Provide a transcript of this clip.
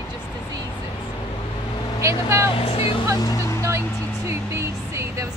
Diseases. In about 292 BC, there was